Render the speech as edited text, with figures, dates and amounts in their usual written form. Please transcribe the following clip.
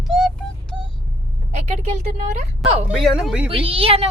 ఎక్కడికి వెళ్తున్నావురా? బియ్యను.